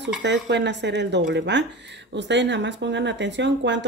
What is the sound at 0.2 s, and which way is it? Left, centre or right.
Speech, right.